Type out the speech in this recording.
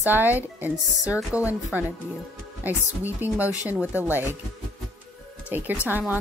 Side and circle in front of you. Nice sweeping motion with the leg. Take your time on.